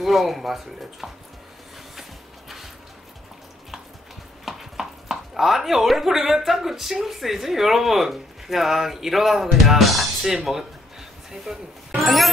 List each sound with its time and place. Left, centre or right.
0.0 s speech: centre
4.5 s speech: centre
11.5 s speech: centre
12.0 s music: centre